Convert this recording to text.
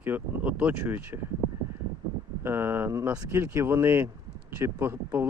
Оточуючих, наскільки вони чи.